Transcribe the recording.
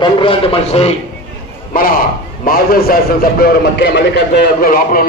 తండ్రి లాంటి మనిషి మన మాజీ శాసనసభ్యులు మక్కెన మల్లికార్జున లోపల.